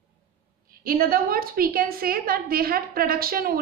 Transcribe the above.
In other words, we can say that they had production